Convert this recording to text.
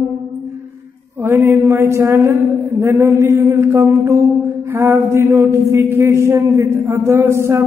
In my channel, then only you will come to have the notification with other.